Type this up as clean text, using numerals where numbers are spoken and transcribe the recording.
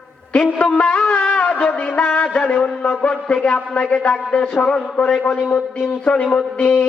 কিন্তু মা যদি না জানে, অন্য ঘর থেকে আপনাকে ডাক দিয়ে স্মরণ করে, কলিমুদ্দিন সলিমুদ্দিন।